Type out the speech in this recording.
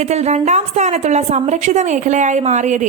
രണ്ടാം സ്ഥാനത്തുള്ള സംരക്ഷിത മേഖലയായി മാറിയത്?